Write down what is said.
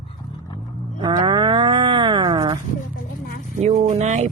อยู่ใน